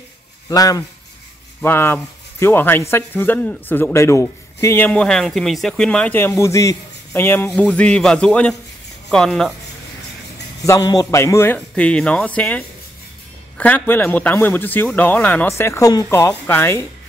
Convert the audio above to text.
Lam và phiếu bảo hành, sách hướng dẫn sử dụng đầy đủ. Khi anh em mua hàng thì mình sẽ khuyến mãi cho em buji, anh em buji và rũa nhé. Còn dòng 170 ấy, thì nó sẽ khác với lại 180 một chút xíu, đó là nó sẽ không có cái.